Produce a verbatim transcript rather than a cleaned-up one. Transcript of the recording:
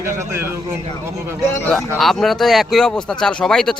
সাথে এরকম অপব্যবহার। আপনারা তো একই অবস্থা, চাল সবাই তো।